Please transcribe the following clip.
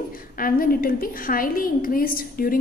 and then it will be highly increased during